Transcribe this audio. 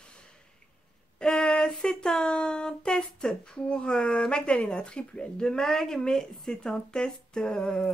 C'est un test pour Magdalena Triple L de Mag, mais c'est un test